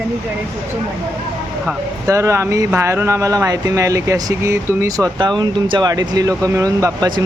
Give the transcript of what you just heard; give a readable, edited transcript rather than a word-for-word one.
आणि गणेशोत्सव मंडळ. हां, तर आम्ही बाहेरून आम्हाला माहिती मिळाली की अशी की तुम्ही स्वतःहून तुमच्या वाडीतली लोकं मिळून बाप्पाची.